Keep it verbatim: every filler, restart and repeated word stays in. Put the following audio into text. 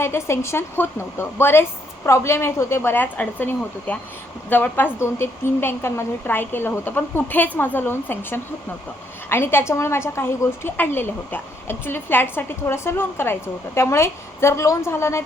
आहे ते सँक्शन होत नव्हतं. बरेच प्रॉब्लेम येत होते, बऱ्याच अडचणी होत होत्या. जवळपास दोन ते तीन बँकांमध्ये ट्राय केलं होतं, पण कुठेच माझं लोन सँक्शन होत नव्हतं आणि त्याच्यामुळे माझ्या काही गोष्टी अडलेल्या होत्या. ॲक्च्युली फ्लॅटसाठी थोडंसं लोन करायचं होतं, त्यामुळे जर लोन झालं नाही.